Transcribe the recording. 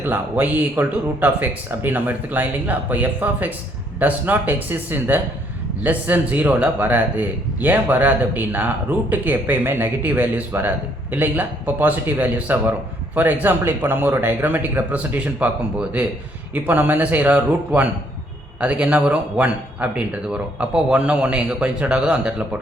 Y equal to root of x அப்படின்னு நம்ம எடுத்துக்கலாம் இல்லைங்களா? அப்போ f of x does not exist இந்த லெஸ் தென் ஜீரோவில் வராது. ஏன் வராது அப்படின்னா, ரூட்டுக்கு எப்பயுமே நெகட்டிவ் வேல்யூஸ் வராது இல்லைங்களா? இப்போ பாசிட்டிவ் வேல்யூஸ் தான் வரும். ஃபார் எக்ஸாம்பிள், இப்போ நம்ம ஒரு டயக்ராமேட்டிக் ரெப்ரசன்டேஷன் பார்க்கும்போது, இப்போ நம்ம என்ன செய்கிறோம்? ரூட் ஒன், அதுக்கு என்ன வரும்? ஒன் அப்படின்றது வரும். அப்போ ஒன்று ஒன்று எங்கே கோயின்சைட் ஆகுதோ அந்த இடத்துல போட்டு.